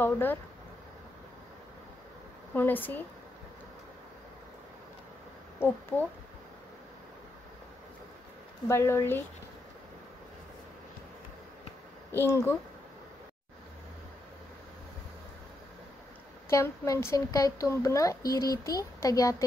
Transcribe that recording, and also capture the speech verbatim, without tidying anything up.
Powder, ಹುಣಸಿ, ಉಪ್ಪು, ಬೆಳ್ಳುಳ್ಳಿ, ಇಂಗು, ಕೆಂಪು ಮೆಣಸಿನ್ಕಾಯಿ ತುಂಬನ್ನ ಈ ರೀತಿ ತೆಗ್ಯಾತೆ.